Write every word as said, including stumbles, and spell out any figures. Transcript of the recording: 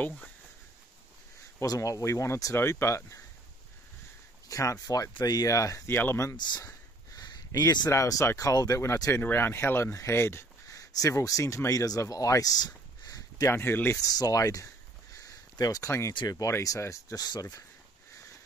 Wasn't what we wanted to do, but you can't fight the uh, the elements. And yesterday it was so cold that when I turned around, Helen had several centimetres of ice down her left side that was clinging to her body, so it's just sort of